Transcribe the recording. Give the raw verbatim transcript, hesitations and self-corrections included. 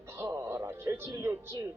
파랗게 질렸지.